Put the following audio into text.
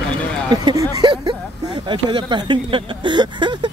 अच्छा, पैंट।